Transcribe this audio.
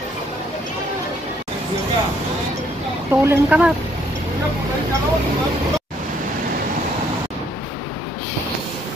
Tulong ka ma.